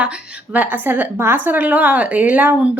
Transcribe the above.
అసలు బాసరలో ఎలా ఉంటుంది.